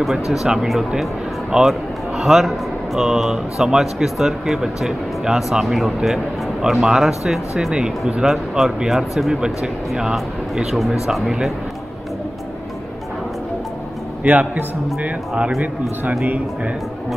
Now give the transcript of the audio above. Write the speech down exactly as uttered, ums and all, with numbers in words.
बच्चे शामिल होते हैं और हर आ, समाज के स्तर के बच्चे यहाँ शामिल होते हैं और महाराष्ट्र से नहीं, गुजरात और बिहार से भी बच्चे यहाँ ये शो में शामिल है। ये आपके सामने आरवी तुलसानी है।